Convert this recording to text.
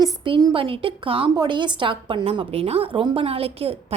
Spin பண்ணிவிட்டு காம்போடையே stock பண்ணோம் அப்படின்னா ரொம்ப நாளைக்கு.